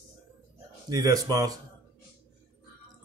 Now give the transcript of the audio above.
Need that sponsor.